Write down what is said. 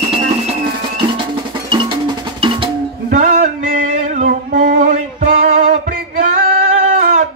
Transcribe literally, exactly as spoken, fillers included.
Danilo, muito obrigado.